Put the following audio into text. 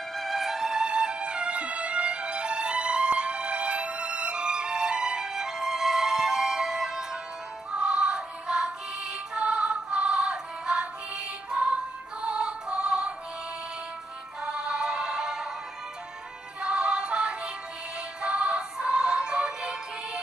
春が来た、春が来た、どこに来た。山に来た、里に来。